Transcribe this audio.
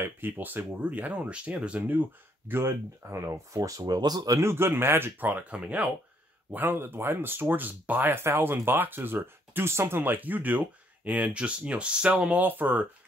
People say, well, Rudy, I don't understand. There's a new good, I don't know, Force of Will. A new good Magic product coming out. Why didn't the store just buy 1,000 boxes or do something like you do and just, you know, sell them all for